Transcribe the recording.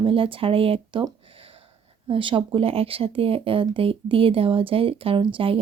ঝামেলা ছাড়াই একদম সবগুলো একসাথে দিয়ে দেওয়া যায়, কারণ জায়গা।